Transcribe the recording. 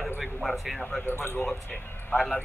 ભાઈ કુમાર છે, આપણા ઘરમાં જ રોહક છે, બહાર લાવી.